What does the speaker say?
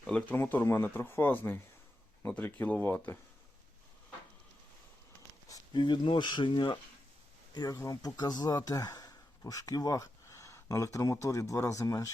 Електромотор у мене трьохфазний на 3 кВт. Співвідношення, як вам показати, по шківах на електромоторі в два рази менше.